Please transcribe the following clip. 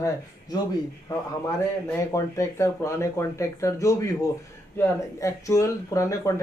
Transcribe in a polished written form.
है, जो भी हमारे नए कॉन्ट्रैक्टर, पुराने कॉन्ट्रैक्टर जो भी हो, जो एक्चुअल पुराने कॉन्ट्रैक्टर।